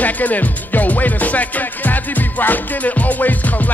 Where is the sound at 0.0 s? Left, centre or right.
Left.